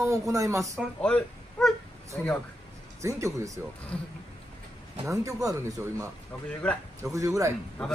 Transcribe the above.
を行います。はい。全曲。全曲ですよ。何曲あるんでしょう今。 60ぐらい。 60ぐらい。